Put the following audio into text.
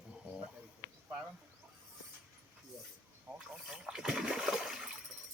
โอ้โห